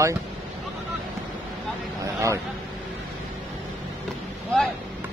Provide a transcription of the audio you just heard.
Trời ơi.